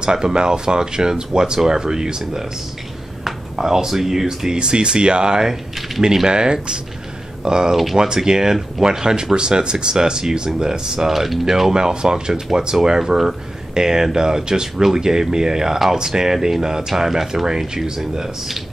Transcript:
Type of malfunctions whatsoever using this. I also use the CCI MiniMags. Once again, 100% success using this. No malfunctions whatsoever, and just really gave me a outstanding time at the range using this.